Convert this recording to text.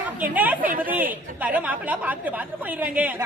என்ன செய்வது? வர மாப்பிள்ள பார்த்துட்டு பார்த்துட்டு போயிடுறாங்க.